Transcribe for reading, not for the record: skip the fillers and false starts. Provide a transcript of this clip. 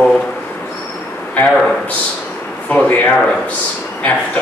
Arabs for the Arabs, AFTA.